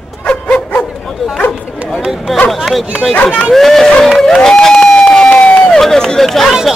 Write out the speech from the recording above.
Thank you very much. Thank you, thank you. Obviously, they're trying to shut